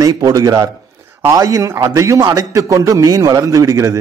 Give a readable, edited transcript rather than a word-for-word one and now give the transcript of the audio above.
போடுகிறார். ஆயின் அதையும் அடைத்துக் கொண்டு மீன் வளர்ந்து விடுகிறது.